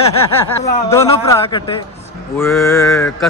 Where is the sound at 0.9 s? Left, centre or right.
Centre.